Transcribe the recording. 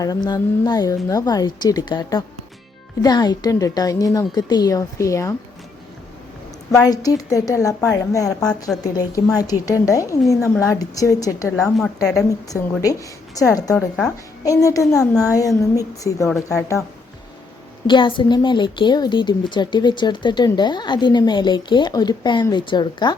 പഴം നന്നായി ഒന്ന് വഴറ്റിയെടുക്കാം കേട്ടോ. ഇതായിട്ടുണ്ട് കേട്ടോ. ഇനി നമുക്ക് തീ ഓഫ് ചെയ്യാം. വഴറ്റിയെടുത്തിട്ടുള്ള പഴം വേറെ പാത്രത്തിലേക്ക് മാറ്റിയിട്ടുണ്ട്. ഇനി നമ്മൾ അടിച്ച് വെച്ചിട്ടുള്ള മുട്ടയുടെ മിക്സും കൂടി ചേർത്ത് കൊടുക്കുക. എന്നിട്ട് നന്നായി ഒന്ന് മിക്സ് ചെയ്ത് കൊടുക്കുക കേട്ടോ. ഗ്യാസിന്റെ മേലേക്ക് ഒരു ഇരുമ്പ് ചട്ടി വെച്ച് കൊടുത്തിട്ടുണ്ട്. അതിന് മേലേക്ക് ഒരു പാൻ വെച്ച് കൊടുക്കുക.